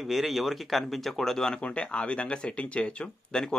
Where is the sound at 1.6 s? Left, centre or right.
Left.